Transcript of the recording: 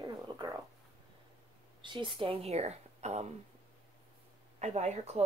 Her little girl. She's staying here. I buy her clothes.